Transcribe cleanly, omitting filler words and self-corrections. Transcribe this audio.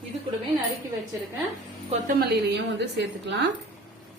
இது கூடவே நறுக்கி வச்சிருக்கேன் கொத்தமல்லியிலையும் வந்து சேர்த்துக்கலாம்.